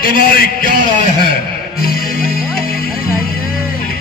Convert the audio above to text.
तुम्हारी क्या राय है?